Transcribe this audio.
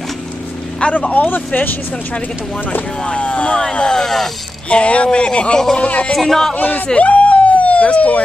Out of all the fish, he's going to try to get the one on your line. Come on. Yeah, baby. Oh, do not lose it. This boy.